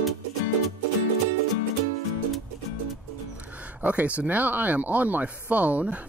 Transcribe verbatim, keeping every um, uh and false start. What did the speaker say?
Okay, so now I am on my phone.